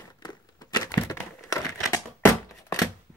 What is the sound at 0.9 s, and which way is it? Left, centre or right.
Crumpling, left.